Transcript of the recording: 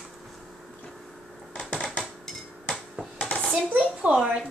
Simply pour